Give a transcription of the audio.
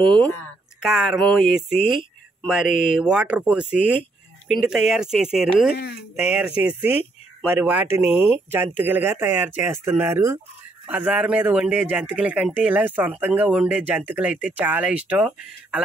కారం వేసి మరి వాటర్ పోసి పిండి తయారు చేశారు. తయారు చేసి మరి వాటిని జంతికలుగా తయారు చేస్తున్నారు. బజార్ మీద వండే జంతికల కంటే ఇలా సొంతంగా వండే జంతికలు అయితే చాలా ఇష్టం. అలా.